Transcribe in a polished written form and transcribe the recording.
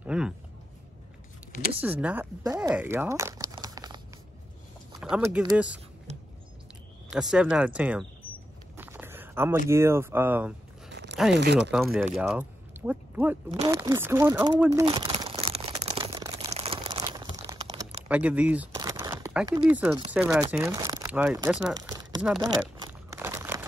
This is not bad, y'all. I'm gonna give this a 7 out of 10. I'm gonna give, I didn't even do no thumbnail, y'all. What is going on with me? I give these a 7 out of 10. Like, it's not bad.